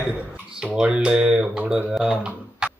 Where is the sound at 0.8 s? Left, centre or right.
Centre.